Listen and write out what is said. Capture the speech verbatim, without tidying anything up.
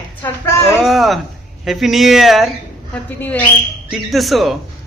Surprise. O, happy new year. Happy new year. টিপতেছো?